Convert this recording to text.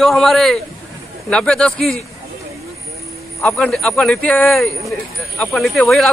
जो हमारे 90-10 की आपका नीति है, आपका नीति वही।